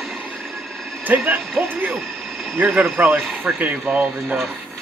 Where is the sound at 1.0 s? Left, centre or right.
Right.